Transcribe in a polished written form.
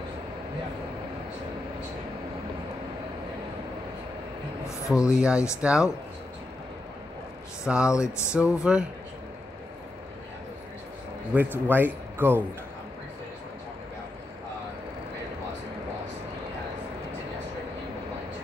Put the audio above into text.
Fully iced out. Solid silver with white gold.